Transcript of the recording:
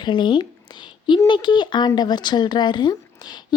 இன்னைக்கு ஆண்டவர் சொல்கிறாரு,